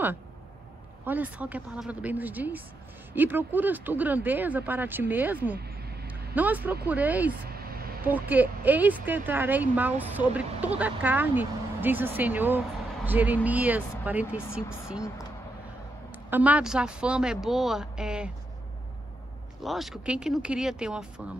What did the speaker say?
Olha só o que a palavra do bem nos diz. E procuras tu grandeza para ti mesmo? Não as procureis, porque eis que trarei mal sobre toda a carne, diz o Senhor. Jeremias 45:5. Amados, a fama é boa? É. Lógico, quem que não queria ter uma fama?